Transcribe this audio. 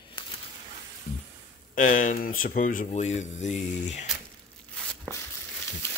And supposedly the